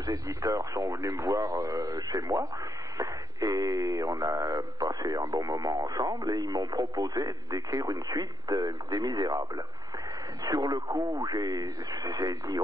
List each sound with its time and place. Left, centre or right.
0.0 s speech: right